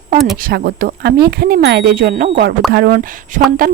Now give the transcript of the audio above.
অনেক স্বাগত। আমি এখানে মায়েদের জন্য গর্ভধারণ, সন্তান।